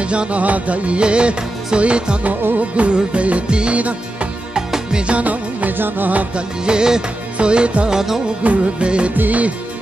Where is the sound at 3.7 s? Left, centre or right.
Right.